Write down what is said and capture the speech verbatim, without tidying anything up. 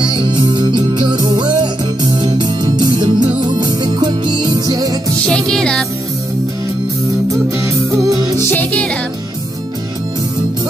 Go to work, do the move with the quirky jerk. Shake it up. Shake it up.